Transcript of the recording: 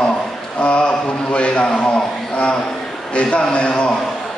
啊，分会啦吼，啊，会当呢吼。